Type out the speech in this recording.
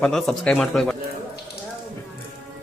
ಅಂದ್ರೆ ಸಬ್ಸ್ಕ್ರೈಬ್ ಮಾಡ್ಕೊಳ್ಳಿ.